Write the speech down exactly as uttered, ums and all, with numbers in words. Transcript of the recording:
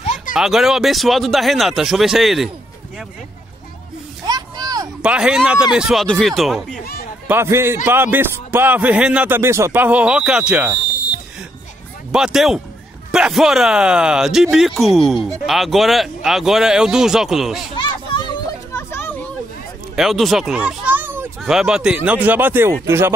Agora é o abençoado da Renata. Deixa eu ver se é ele. Quem é você? Pra Renata abençoado, Vitor. Pra, pra, pra Renata abençoado. Pra vovó Kátia. Bateu. Pra fora! De bico! Agora, agora é o dos óculos. É o dos óculos. Vai bater. Não, tu já bateu. Tu já bateu.